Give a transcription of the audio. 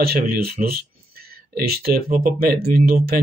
Açabiliyorsunuz. İşte pop-up window.